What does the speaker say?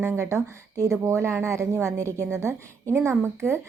കേട്ടോ. ഇതുപോലാണ് അരഞ്ഞ് വന്നിരിക്കുന്നത്. ഇനി നമുക്ക്